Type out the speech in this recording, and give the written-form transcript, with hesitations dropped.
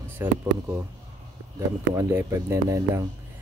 Cellphone ko. Gamit kong Anli ay 599 lang.